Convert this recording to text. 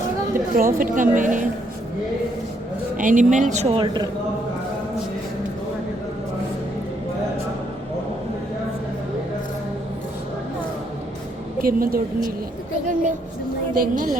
The Prophet Companion, Animal Shoulder. കിമ്മ തൊടുന്നില്ല. തെങ്ങല്ല.